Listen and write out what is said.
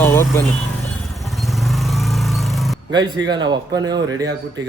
ಹೋಗಿ ಬನ್ನಿ. ಗೈಸ್, ಈಗ ನಾವು ಅಪ್ಪನೇ ರೆಡಿ ಆಗ್ಬಿಟ್ಟು ಈಗ.